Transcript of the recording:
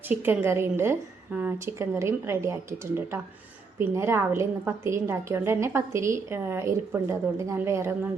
Chicken കറി ഉണ്ട്. Chicken കറിയും റെഡിയാക്കിയിട്ടുണ്ട് കേട്ടോ. പിന്നെ രാവിലെ ഇന്ന് പത്തിരി ഉണ്ടാക്കിയതുകൊണ്ട് തന്നെ പത്തിരി ഇരിപ്പുണ്ട്. അതുകൊണ്ട് ഞാൻ വേറെ ഒന്നും.